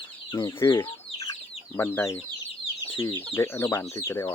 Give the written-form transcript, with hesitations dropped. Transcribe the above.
นี่คือบันไดที่เด็กอนุบาลที่จะได้ออก